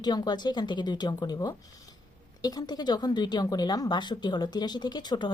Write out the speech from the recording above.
অঙ্ক আছে, এখান থেকে দুইটি অঙ্ক নিব। এখান থেকে যখন দুইটি অঙ্ক নিলাম, 62 হলো 83 থেকে ছোট।